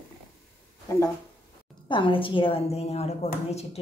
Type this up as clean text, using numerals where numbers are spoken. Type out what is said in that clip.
കണ്ടോ? അപ്പോൾ നമ്മളെ ചീര വെന്ത് ഞാൻ അവിടെ കൊടുന്ന് വെച്ചിട്ട്.